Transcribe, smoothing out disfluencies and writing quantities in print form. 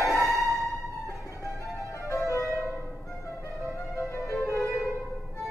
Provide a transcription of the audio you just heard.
(no speech)